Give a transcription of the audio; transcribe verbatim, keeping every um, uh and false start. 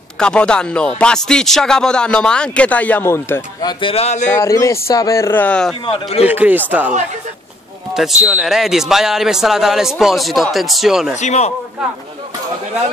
Capodanno, pasticcia Capodanno, ma anche Tagliamonte. Laterale. Sarà rimessa per uh, il Crystal. Attenzione, Redi sbaglia la rimessa laterale Esposito, attenzione. Simo.